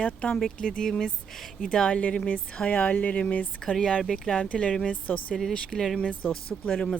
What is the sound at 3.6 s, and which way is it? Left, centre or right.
Speech, centre.